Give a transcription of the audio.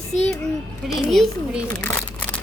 Всі Різні. Різні. Різні.